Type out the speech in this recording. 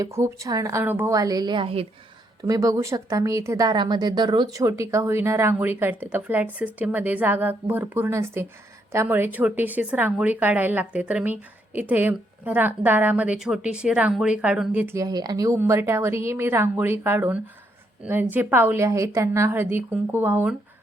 खूप छान अनुभव आलेले आहेत. तुम्ही बघू शकता, मी इथे दारामध्ये दररोज छोटी का होईना रांगोळी काढते. तर फ्लॅट सिस्टीममध्ये जागा भरपूर नसते, त्यामुळे छोटीशीच रांगोळी काढायला लागते. तर मी इथे दारामध्ये छोटीशी रांगोळी काढून घेतली आहे आणि उंबरट्यावरही मी रांगोळी काढून जे पावले आहेत त्यांना हळदी कुंकू वाहून.